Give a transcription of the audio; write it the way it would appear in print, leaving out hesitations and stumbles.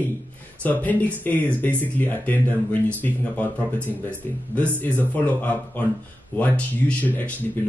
So Appendix A is basically addendum when you're speaking about property investing. This is a follow-up on what you should actually be